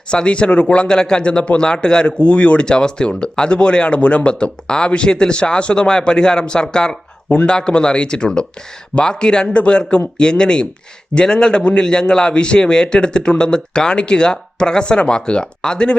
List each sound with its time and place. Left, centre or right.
0.1 s a man's voice: left